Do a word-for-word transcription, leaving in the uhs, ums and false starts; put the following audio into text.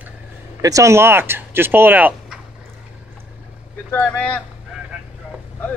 It's unlocked. Just pull it out. Good try, man.